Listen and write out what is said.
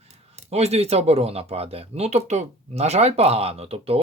Ось дивіться, оборона падає. Ну, тобто, на жаль, погано. Тобто,